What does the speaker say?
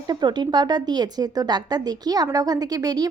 একটা protein powder দিয়েছে, তো ডাক্তার দেখিয়ে আমরা ওখান থেকে বেরিয়ে।